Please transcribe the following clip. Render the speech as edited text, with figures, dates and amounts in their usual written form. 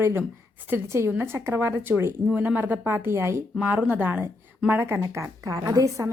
സ്ഥിതി ചെയ്യുന്ന ചക്രവാത ചുഴി ന്യൂനമർദ്ദപാത്തിയായി മാറുന്നതാണ് മഴ കനക്കാൻ കാരണം. അതേസമയം.